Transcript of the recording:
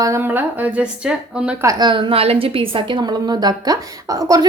നമ്മൾ ജസ്റ്റ് ഒന്ന് 4-5 പീസാക്കി നമ്മളൊന്ന് ഇതാക്കുക. കുറച്ച്.